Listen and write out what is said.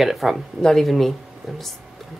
Get it from. Not even me. I'm